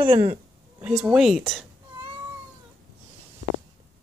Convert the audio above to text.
Than his weight.